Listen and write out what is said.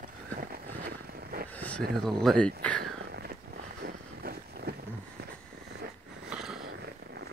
See the lake.